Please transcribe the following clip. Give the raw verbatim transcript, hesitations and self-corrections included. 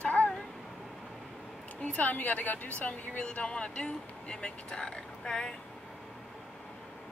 Tired. Anytime you gotta go do something you really don't wanna do, it make you tired, okay?